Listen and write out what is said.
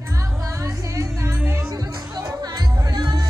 क्या बात है, Danish, you look so handsome.